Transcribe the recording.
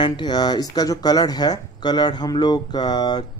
and इसका जो colour है, कलर हम लोग